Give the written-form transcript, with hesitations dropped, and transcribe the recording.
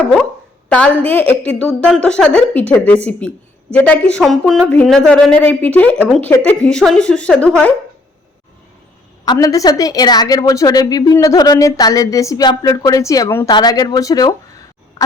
তাল দিয়ে একটি দুর্দান্ত স্বাদের পিঠের রেসিপি, যেটা কি সম্পূর্ণ ভিন্ন ধরনের এই পিঠে এবং খেতে ভীষণই সুস্বাদু হয়। আপনাদের সাথে এর আগের বছরে বিভিন্ন ধরনের তালের রেসিপি আপলোড করেছি এবং তার আগের বছরেও।